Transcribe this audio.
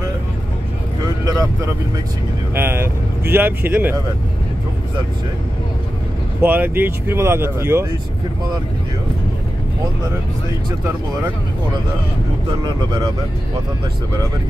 Köylülere aktarabilmek için gidiyoruz. Güzel bir şey değil mi? Evet. Çok güzel bir şey. Fuara değişik firmalar katılıyor. Evet, değişik firmalar gidiyor. Onları biz de ilçe tarım olarak orada muhtarlarla beraber, vatandaşla beraber.